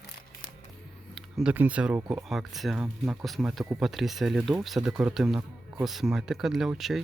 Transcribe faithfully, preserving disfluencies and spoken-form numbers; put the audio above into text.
До кінця року акція на косметику Патрісія Лідо, вся декоративна косметика для очей.